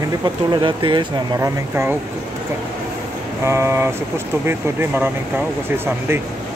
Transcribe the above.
Hindi pa tulad dati guys na maraming tao. Supposed to be today maraming tao kasi Sunday.